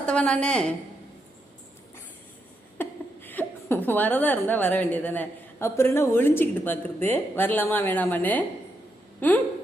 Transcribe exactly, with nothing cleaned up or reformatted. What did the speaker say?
நான் வரதா இருந்தால் வர வேண்டியதானே, அப்புறம் என்ன ஒளிஞ்சிக்கிட்டு பார்க்குறது வரலாமா வேணாமான்னு? ம்.